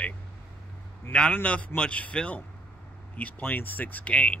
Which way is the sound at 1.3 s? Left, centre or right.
Left.